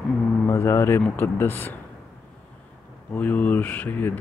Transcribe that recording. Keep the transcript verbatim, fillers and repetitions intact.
मज़ार मुक़द्दस हुज़ूर सैयद।